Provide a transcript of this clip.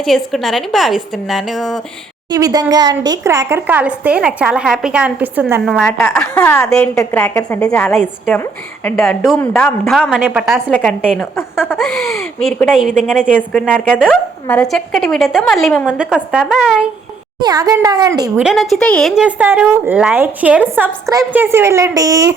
చేసుకున్నారని భావిస్తున్నాను. ఈ విధంగా అండి క్రాకర్ కాలిస్తే నాకు చాలా హ్యాపీగా అనిపిస్తుంది అన్నమాట. అదేంటో క్రాకర్స్ అంటే చాలా ఇష్టం, డూమ్ డామ్ ఢామ్ అనే పటాసుల కంటేను. మీరు కూడా ఈ విధంగానే చేసుకున్నారు కదా. మరో చక్కటి వీడియోతో మళ్ళీ మేము ముందుకు వస్తా. బాయ్. ఆగండి ఆగండి, వీడియో నచ్చితే ఏం చేస్తారు? Like, share, subscribe చేసి వెళ్ళండి.